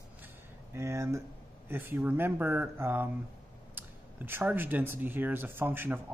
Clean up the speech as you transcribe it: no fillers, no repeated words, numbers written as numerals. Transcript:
And if you remember, the charge density here is a function of